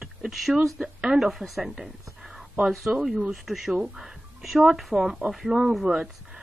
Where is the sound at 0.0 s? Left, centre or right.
Centre.